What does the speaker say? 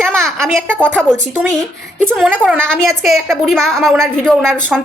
শ্যামা, আমি একটা কথা বলছি, তুমি কিছু মনে করো না। আমি আজকে একটা বুড়িমা, আমার ওনার ভিডিও, ওনার।